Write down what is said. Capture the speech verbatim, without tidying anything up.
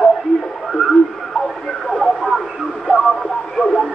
Juge du conflit.